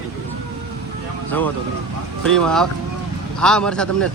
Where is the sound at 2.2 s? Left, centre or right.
Centre.